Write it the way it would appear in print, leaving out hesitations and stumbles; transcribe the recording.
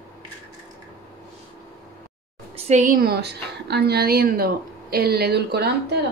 Seguimos añadiendo el edulcorante, el